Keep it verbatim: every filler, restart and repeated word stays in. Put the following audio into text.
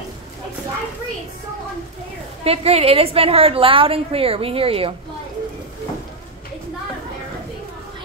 I agree, it's so unfair. Fifth grade, it has been heard loud and clear. We hear you. But it's not a fair debate.